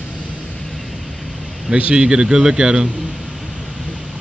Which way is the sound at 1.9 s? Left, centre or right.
Centre.